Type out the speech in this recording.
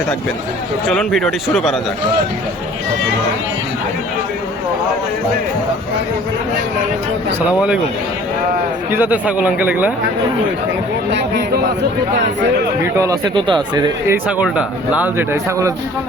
থাকবেন। চলুন ভিডিওটি শুরু করা যাক। সালাম আলাইকুম। কি জাতের ছাগল আঙ্কেল এগুলা? বিটল আছে, তোতা আছে। এই ছাগলটা লাল যেটা, এই ছাগলের